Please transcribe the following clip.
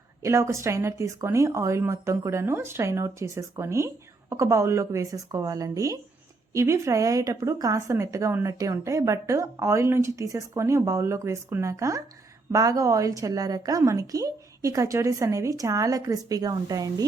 ఇలా ఒక స్ట్రైనర్ తీసుకొని ఆయిల్ మొత్తం కూడాను స్ట్రైన్ అవుట్ చేసేసుకొని ఒక బౌల్లోకి వేసేసుకోవాలండి. ఇవి ఫ్రై అయ్యేటప్పుడు కాస్త మెత్తగా ఉన్నట్టే ఉంటాయి. బట్ ఆయిల్ నుంచి తీసేసుకొని బౌల్లోకి వేసుకున్నాక బాగా ఆయిల్ చల్లారాక మనకి ఈ కచోరీస్ అనేవి చాలా క్రిస్పీగా ఉంటాయండి.